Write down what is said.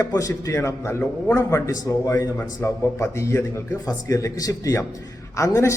എപ്പോൾ ഷിഫ്റ്റ് ചെയ്യണം? നല്ലോണം വണ്ടി സ്ലോ ആയി എന്ന് മനസ്സിലാവുമ്പോൾ പതിയെ നിങ്ങൾക്ക് ഫസ്റ്റ് ഗിയറിലേക്ക് ഷിഫ്റ്റ് ചെയ്യാം. അങ്ങനെ.